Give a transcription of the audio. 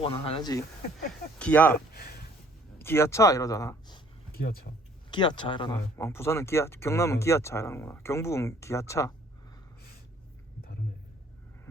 는 하나지. 기아차 이러잖아. 기아차. 기아차 이러나. 네. 부산은 기아, 경남은 기아차 이러는구나. 경북은 기아차. 다르네.